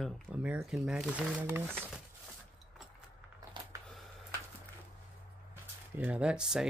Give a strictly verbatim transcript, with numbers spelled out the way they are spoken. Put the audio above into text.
American Magazine, I guess. Yeah, that's safe.